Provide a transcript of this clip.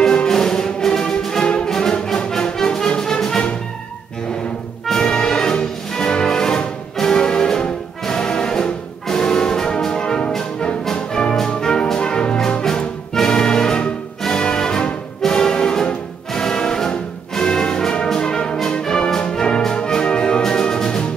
(no speech)